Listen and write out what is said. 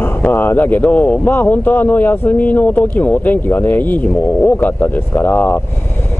だけど、まあ本当は休みの時もお天気がね、いい日も多かったですから。